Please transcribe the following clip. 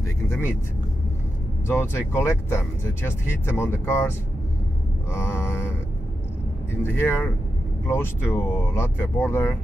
Taking the meat. So they collect them, they just hit them on the cars. In here, close to Latvia border.